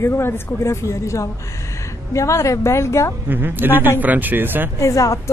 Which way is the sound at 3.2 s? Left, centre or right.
Right.